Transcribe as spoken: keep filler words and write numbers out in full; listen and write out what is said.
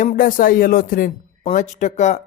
Lambda સાયહેલોથ્રીન પાંચ ટકા.